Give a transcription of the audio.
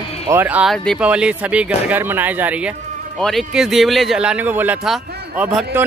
और आज दीपावली सभी घर घर मनाई जा रही है और 21 दीवले जलाने को बोला था और भक्तों।